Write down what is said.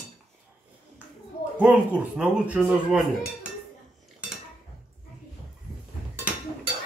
Конкурс на лучшее название.